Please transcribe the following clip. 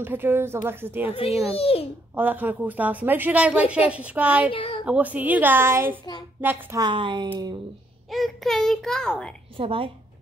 Pictures of Lexus dancing and all that kind of cool stuff. So make sure you guys like, share, subscribe, and we'll see you guys next time. You can go. Say bye.